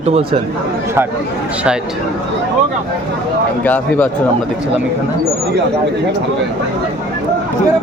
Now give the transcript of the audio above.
কত বলছেন? 60। 60। গাভী বাছুর আমরা দেখছিলাম এখানে।